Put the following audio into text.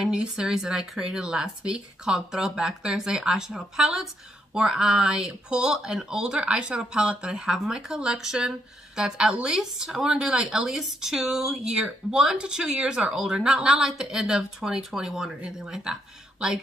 New series that I created last week called Throwback Thursday Eyeshadow Palettes, where I pull an older eyeshadow palette that I have in my collection that's at least, I want to do like at least 1 to 2 years or older, not like the end of 2021 or anything like that. Like